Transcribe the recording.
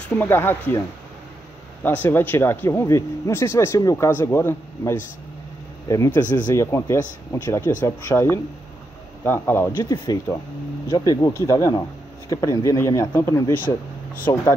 Costuma agarrar aqui, ó. Tá, você vai tirar aqui, ó, vamos ver. Não sei se vai ser o meu caso agora, mas muitas vezes aí acontece. Vamos tirar aqui, você vai puxar ele. Tá? Olha lá, ó, dito e feito, ó. Já pegou aqui, tá vendo, ó? Fica prendendo aí a minha tampa, não deixa soltar.